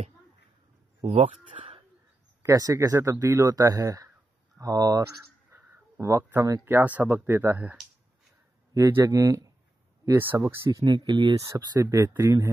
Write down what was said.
वक्त कैसे कैसे तब्दील होता है और वक्त हमें क्या सबक देता है। ये जगह ये सबक सीखने के लिए सबसे बेहतरीन है।